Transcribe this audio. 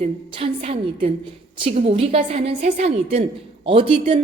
천상이든 지금 우리가 사는 세상이든 어디든.